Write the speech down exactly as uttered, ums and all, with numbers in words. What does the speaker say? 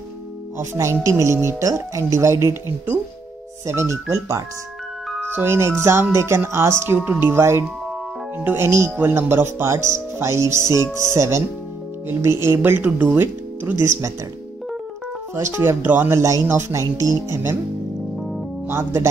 of ninety millimeter and divide it into seven equal parts. So in exam they can ask you to divide into any equal number of parts, five, six, seven. You will be able to do it through this method. First we have drawn a line of ninety millimeters. Mark the